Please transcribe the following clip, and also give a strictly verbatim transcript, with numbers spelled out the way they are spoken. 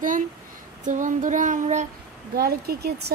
দেন। তো বন্ধুরা, আমরা গাড়ি কি।